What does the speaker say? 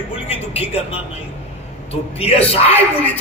मुलगी दुःखी करणार नाही. तो PSI मुलीचा.